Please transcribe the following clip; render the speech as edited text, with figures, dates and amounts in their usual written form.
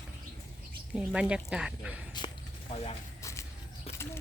นี่บรรยากาศ พอยัง